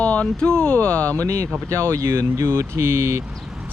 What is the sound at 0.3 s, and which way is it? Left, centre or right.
Speech, left.